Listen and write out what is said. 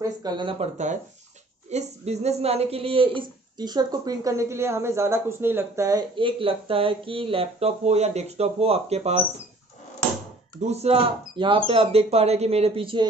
Press कर लेना पड़ता है। इस बिज़नेस में आने के लिए, इस टी शर्ट को प्रिंट करने के लिए हमें ज़्यादा कुछ नहीं लगता है। एक लगता है कि लैपटॉप हो या डेस्कटॉप हो आपके पास। दूसरा, यहाँ पे आप देख पा रहे हैं कि मेरे पीछे।